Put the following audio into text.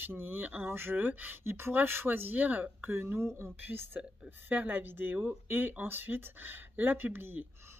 Fini, un jeu, il pourra choisir que nous, on puisse faire la vidéo et ensuite la publier.